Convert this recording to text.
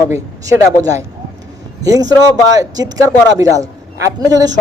হবে সেটা বোঝায়। হিংস্র বা চিৎকার করা বিড়াল। আপনি যদি